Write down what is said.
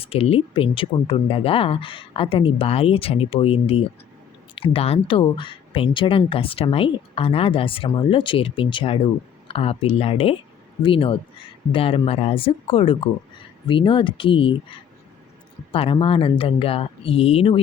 తీసుకెళ్ళి పెంచుకుంటుండగా అతని భార్య చనిపోయింది. దాంతో పెంచడం కష్టమై అనాథాశ్రమంలో చేర్పించాడు. ఆ పిల్లాడే వినోద్, ధర్మరాజు కొడుకు. వినోద్కి పరమానందంగా ఏనుగు.